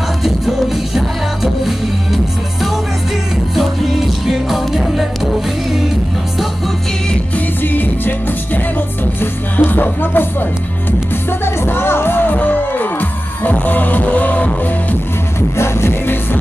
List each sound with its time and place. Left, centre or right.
0.9 s music: centre
3.5 s music: centre
7.3 s music: left
15.5 s music: left